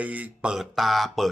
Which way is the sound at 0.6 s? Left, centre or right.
Centre.